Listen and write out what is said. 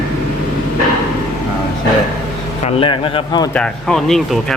โอเค ขั้นแรกนะครับเข้าจากเข้านิ่งตัวแผ่น